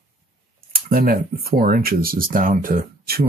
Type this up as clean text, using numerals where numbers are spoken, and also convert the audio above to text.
Then that 4 inches is down to 2.